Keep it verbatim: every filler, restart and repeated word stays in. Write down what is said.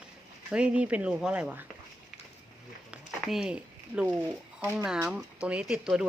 เฮ้ย นี่เป็นรูเพราะอะไรวะ นี่รูห้องน้ำตรงนี้ติดตัวดู